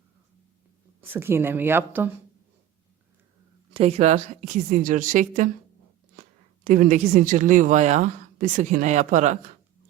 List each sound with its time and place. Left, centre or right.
1.0 s a woman's voice: centre
3.8 s a woman's voice: right
6.7 s a woman's voice: right